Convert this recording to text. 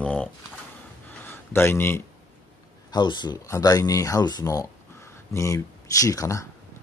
も、第2ハウスの 2C かな。